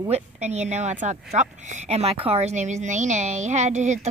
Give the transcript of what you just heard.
Whip, and you know I talk drop, and my car's name is Naynay. Had to hit the